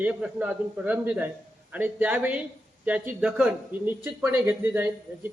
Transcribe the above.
हे प्रश्न अजून प्रलंबित आहे आणि त्यावेळी त्याची दखल ही निश्चितपणे घेतली जाईल याची.